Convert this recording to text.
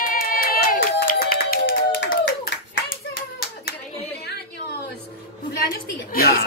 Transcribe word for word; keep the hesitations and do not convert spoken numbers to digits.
Cumpleaños. Cumpleaños, tía.